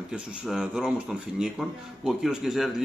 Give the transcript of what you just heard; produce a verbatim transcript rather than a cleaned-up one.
Και στους δρόμους των Φοινίκων, που ο κύριος Γκεζέρ.